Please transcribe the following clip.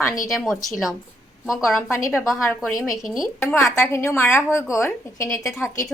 পানীৰে মঠি ল'ম। মই গৰম পানী ব্যৱহাৰ কৰিম এইখিনি। মোৰ আটাখিনিও মাৰা হৈ গ'ল। এইখিনি এতিয়া ঢাকি।